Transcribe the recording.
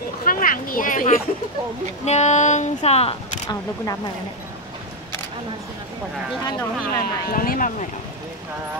ข้างหลังนี้เลยค่ะ หนึ่งสองอ้าวแล้วกูนับใหม่แล้วเนี่ย นี่ค่ะน้องนี่มาใหม่ น้องนี่มาใหม่